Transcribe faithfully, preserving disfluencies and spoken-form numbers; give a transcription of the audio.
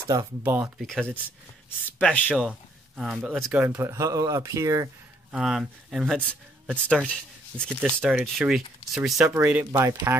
Stuff bulk because it's special. Um, but let's go ahead and put Ho-Oh up here, um, and let's let's start. Let's get this started. Should we? So we separate it by pack.